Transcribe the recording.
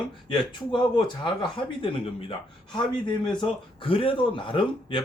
예, 축하고 자가 합의되는 겁니다. 합의되면서 그래도 나름